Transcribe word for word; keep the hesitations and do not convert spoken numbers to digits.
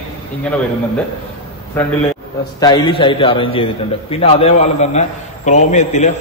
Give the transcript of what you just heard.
ഇങ്ങനെ വരുന്നുണ്ട്. ഫ്രണ്ടിൽ സ്റ്റൈലിഷ് ആയിട്ട് അറേഞ്ച് ചെയ്തിട്ടുണ്ട്. പിന്നെ അതേപോലെ തന്നെ ക്രോമിയത്തില്.